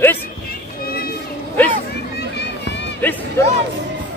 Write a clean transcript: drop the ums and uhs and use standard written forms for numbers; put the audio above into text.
Үс. Үс. Үс.